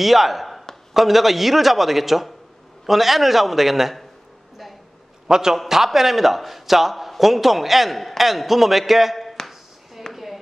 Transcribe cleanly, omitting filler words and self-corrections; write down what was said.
2R. 그럼 내가 2를 잡아야 되겠죠? 그럼 N을 잡으면 되겠네. 네. 맞죠? 다 빼냅니다. 자, 공통 N, N 분모 몇 개? 3개.